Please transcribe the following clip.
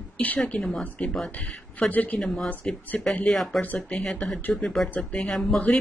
इशा की नमाज के बाद, फजर की नमाज से पहले आप पढ़ सकते हैं, तहज्जुद में पढ़ सकते हैं, मगरिब।